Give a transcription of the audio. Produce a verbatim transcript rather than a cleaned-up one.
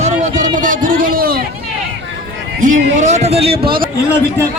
ಸರ್ವ ಧರ್ಮದ ಗುರುಗಳು ಈ ಹೋರಾಟದಲ್ಲಿ ಭಾಗ ಎಲ್ಲ ವಿದ್ಯಾರ್ಥಿ.